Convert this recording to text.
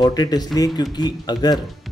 important इसलिए क्योंकि अगर